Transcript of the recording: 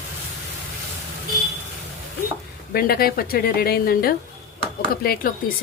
బెండకాయ పచ్చడి రెడీ అయిందండి. ఒక ప్లేట్లోకి తీసి.